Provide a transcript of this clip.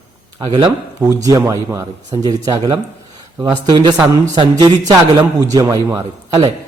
അകലം പൂജ്യമായി മാറി. സഞ്ചരിച്ച അകലം, വസ്തുവിന്റെ സഞ്ചരിച്ച അകലം പൂജ്യമായി മാറി, അല്ലെ?